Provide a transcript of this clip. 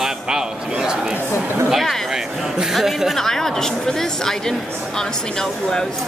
Power, to be honest with you. Life's great. I mean, when I auditioned for this, I didn't honestly know who I was.